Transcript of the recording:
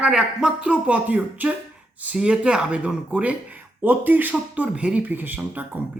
একমাত্র পথই হচ্ছে সিএতে আবেদন করে অতি সত্বর ভেরিফিকেশনটা কমপ্লিট।